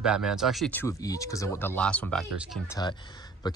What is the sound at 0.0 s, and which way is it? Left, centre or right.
Speech, centre.